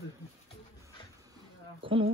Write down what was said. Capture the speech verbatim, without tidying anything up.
この。